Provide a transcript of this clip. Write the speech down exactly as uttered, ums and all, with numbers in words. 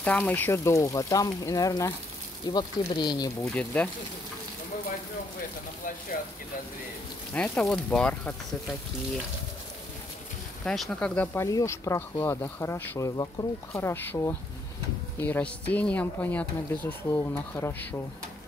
Там еще долго. Там, и, наверное, и в октябре не будет, да? Но мы возьмем в это, на площадке дозреет. А это вот бархатцы такие. Конечно, когда польешь, прохлада, хорошо. И вокруг хорошо. И растениям, понятно, безусловно, хорошо.